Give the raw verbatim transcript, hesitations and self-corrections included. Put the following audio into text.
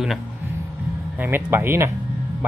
Nè, hai mét bảy nè.